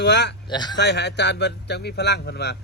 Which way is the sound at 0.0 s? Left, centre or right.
Left.